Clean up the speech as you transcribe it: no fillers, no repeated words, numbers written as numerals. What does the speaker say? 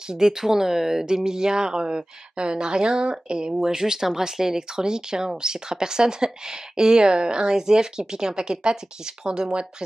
détourne des milliards n'a rien, ou a juste un bracelet électronique, hein, on citera personne, et un SDF qui pique un paquet de pâtes et qui se prend 2 mois de prison.